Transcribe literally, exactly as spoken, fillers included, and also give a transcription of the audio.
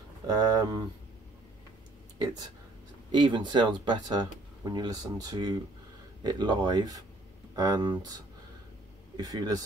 Um, it even sounds better when you listen to it live, and if you listen.